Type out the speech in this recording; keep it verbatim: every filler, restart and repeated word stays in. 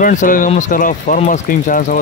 Friends, ಎಲ್ಲರಿಗೂ ನಮಸ್ಕಾರ. Farmers king channel.